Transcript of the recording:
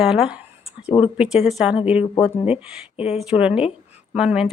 చాలా ఉడికిపించేసి చాలా విరిగిపోతుంది. ఇదైతే చూడండి, మనం ఎంత.